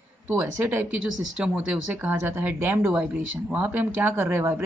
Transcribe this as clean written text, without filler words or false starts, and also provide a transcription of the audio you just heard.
तो ऐसे टाइप के जो सिस्टम होते हैं उसे कहा जाता है डैम्ड वाइब्रेशन। वहाँ पे हम क्या कर रहे हैं, वाइब्रेशन।